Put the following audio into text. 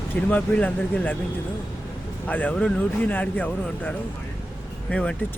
Cinema field అందరికీ లభించదు. అది ఎవరు నూటికి నాటికి ఎవరు ఉంటారు. మేమంటే.